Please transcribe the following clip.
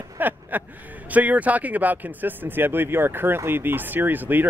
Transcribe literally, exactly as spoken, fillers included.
So you were talking about consistency. I believe you are currently the series leader.